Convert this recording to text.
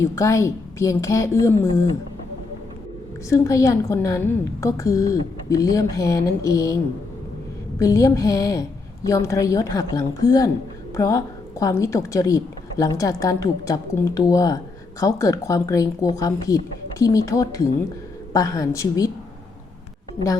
อยู่ใกล้เพียงแค่เอื้อมมือ ซึ่งพยานคนนั้นก็คือวิลเลียมแฮร์นั่นเอง วิลเลียมแฮร์ยอมทรยศหักหลังเพื่อน เพราะความวิตกจริตหลังจากการถูกจับกุมตัว เขาเกิดความเกรงกลัวความผิดที่มีโทษถึงประหารชีวิต ดัง